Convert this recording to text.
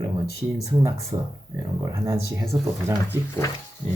그러면 취임 승낙서 이런 걸 하나씩 해서 또 도장을 찍고.